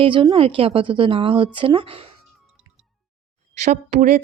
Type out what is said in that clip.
এই জন্য আর কি আপাতত নেওয়া হচ্ছে না। সব পুড়ে।